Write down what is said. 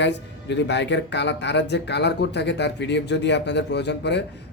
যদি বাইকের কালার, তারের যে কালার কোড থাকে তার পিডিএফ যদি আপনাদের প্রয়োজন পড়ে।